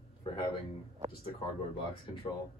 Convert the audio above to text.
For having just a cardboard box control.